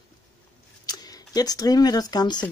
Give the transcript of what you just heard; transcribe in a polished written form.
Jetzt drehen wir das Ganze